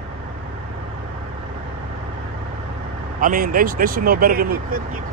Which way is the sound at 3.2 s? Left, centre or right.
Right.